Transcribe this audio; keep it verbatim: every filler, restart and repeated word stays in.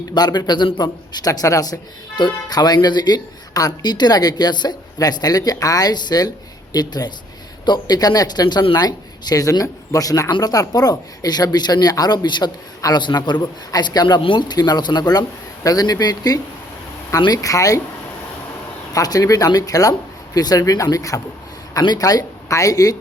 ভার্বের present form স্ট্রাকচারে আছে। তো খাওয়া ইংরেজি ইট, আর ইটের আগে কি আছে? রাইস। তাহলে কি? I shall eat rice. তো এখানে এক্সটেনশন নাই, সেই জন্য বসে না। আমরা তারপরও এইসব বিষয় নিয়ে আরও বিশদ আলোচনা করব। আজকে আমরা মূল থিম আলোচনা করলাম। প্রেজেন্ট ইনডিফিনিট কি? আমি খাই। পাস্ট ইনডিফিনিট আমি খেলাম, ফিউচার ইনডিফিনিট আমি খাবো। আমি খাই, I eat.